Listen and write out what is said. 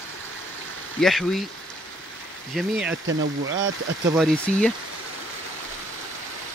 يحوي جميع التنوعات التضاريسية.